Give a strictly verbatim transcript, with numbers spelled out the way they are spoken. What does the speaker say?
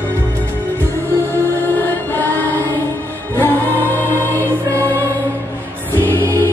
Goodbye, my friend. See.